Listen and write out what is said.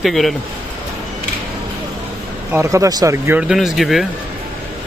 Görelim. Arkadaşlar, gördüğünüz gibi.